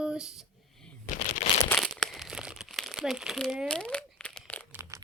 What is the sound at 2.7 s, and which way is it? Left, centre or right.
Crumpling, centre.